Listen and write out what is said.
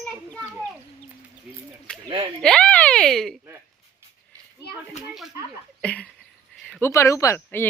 એ ઉપર ઉપર અહીંયા.